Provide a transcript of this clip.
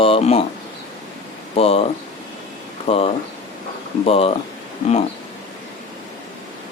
म, प, फ, ब, म.